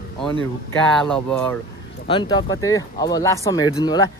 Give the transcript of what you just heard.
अनि हुक्का लभर। अनि टक्क त्यही अब लास्टसम्म हेरिदिनु होला।